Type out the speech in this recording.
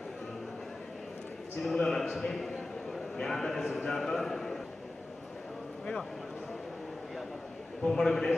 Chilumula Lakshmi, Myadari Sujatha, Pummadi village.